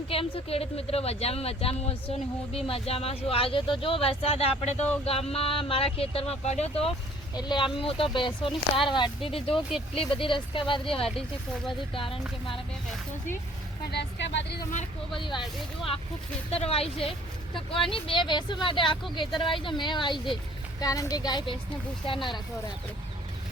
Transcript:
કેમ છો ખેડૂત મિત્રો? મજામાં મજામાં છો ને? હું બી મજામાં છું. આજે તો જો વરસાદ આપણે તો ગામમાં મારા ખેતરમાં પડ્યો તો, એટલે આમ હું તો ભેંસોની સાર વાટતી હતી. જો કેટલી બધી રસકા બાજરી વાટી છે, ખૂબ બધી, કારણ કે મારા બે ભેંસો છે, પણ રસકા બાજરી તો મારે ખૂબ બધી વાટી. જો આખું ખેતર વાય છે, તો કોની બે ભેંસો માટે આખું ખેતર વાય છે? મેં વાય છે, કારણ કે ગાય ભેંસને ભૂસા ના રાખો આપણે.